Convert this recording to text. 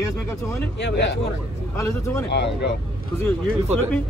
You guys make up 200? Yeah, we got 200. All right, let's do 200. All right, go. Who's you're flipping?